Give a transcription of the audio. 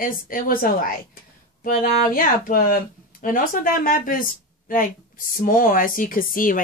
It was alright. But yeah, and also that map is like small, as you could see right.